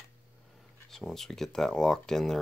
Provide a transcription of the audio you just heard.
So once we get that locked in there